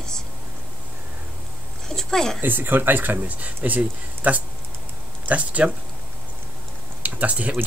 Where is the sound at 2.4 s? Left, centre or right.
Right.